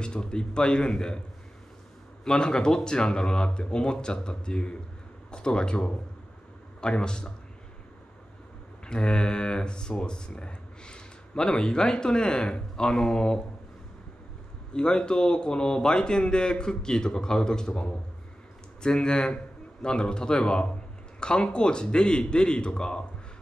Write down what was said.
人っていっぱいいるんで、まあなんかどっちなんだろうなって思っちゃったっていうことが今日ありました。そうですね。まあでも意外とね、意外とこの売店でクッキーとか買う時とかも全然なんだろう、例えば観光地デリーとか。